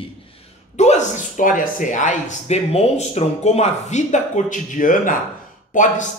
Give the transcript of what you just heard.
Duas histórias reais demonstram como a vida cotidiana pode